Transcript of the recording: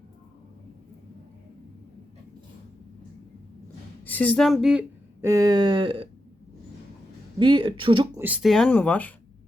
Sizden bir çocuk isteyen mi var?